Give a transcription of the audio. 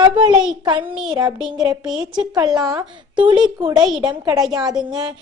கவலை, கண்ணீர் அப்படிங்கிற பேச்சுக்கெல்லாம் துளி கூட இடம் கிடையாதுங்க.